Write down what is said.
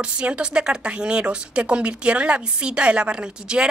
Por cientos de cartageneros que convirtieron la visita de la barranquillera.